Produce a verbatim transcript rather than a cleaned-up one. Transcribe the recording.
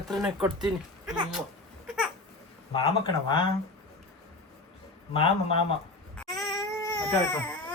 ಹತ್ರನೇ ಕೊಡ್ತೀನಿ. ಮಾಮ ಕಣವ, ಮಾಮ ಮಾಮ. ಆಯ್ತು ಆಯ್ತು.